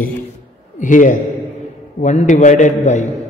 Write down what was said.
Here 1 divided by